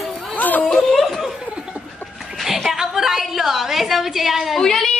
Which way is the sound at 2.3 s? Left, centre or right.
Centre.